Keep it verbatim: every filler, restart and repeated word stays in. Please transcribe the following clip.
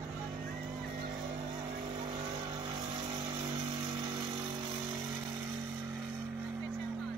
(no speech)